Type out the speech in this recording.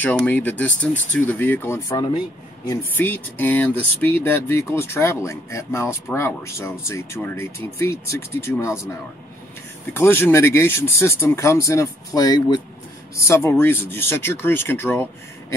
Show me the distance to the vehicle in front of me in feet and the speed that vehicle is traveling at miles per hour. So say 218 feet, 62 miles an hour. The collision mitigation system comes into play with several reasons. You set your cruise control.